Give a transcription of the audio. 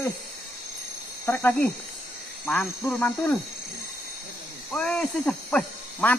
Trek lagi. Mantul, mantul. Wih, mantap.